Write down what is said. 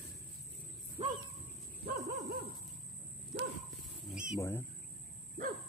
Mga kabayan.